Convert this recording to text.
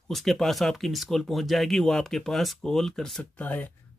उसके पास आपकी miss call पहुंच जाएगी, वो आपके पास कॉल कर सकता है।